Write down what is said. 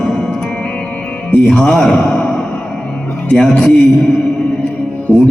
એ હાર ત્યાંથી.